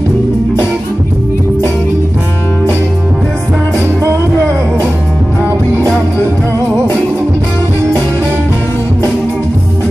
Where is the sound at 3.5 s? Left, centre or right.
Right.